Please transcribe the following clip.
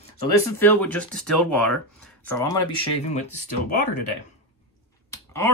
So this is filled with just distilled water. So I'm going to be shaving with distilled water today. All